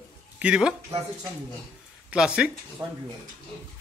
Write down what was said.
কি দিব? Classic sun viewer. Classic. Sun viewer.